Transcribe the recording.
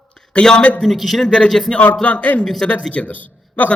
Kıyamet günü kişinin derecesini artıran en büyük sebep zikirdir. Bakın.